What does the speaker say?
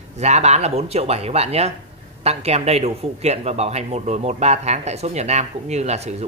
Giá bán là 4,7 triệu các bạn nhé. Tặng kèm đầy đủ phụ kiện và bảo hành 1 đổi 1 3 tháng tại shop Nhật Nam, cũng như là sử dụng.